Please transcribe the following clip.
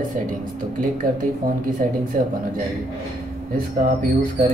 Settings. तो click करते ही phone की सेटिंग से ओपन हो जाएगी, जिसका आप यूज़ करें।